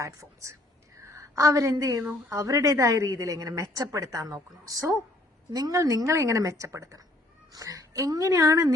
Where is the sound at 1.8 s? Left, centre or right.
Right.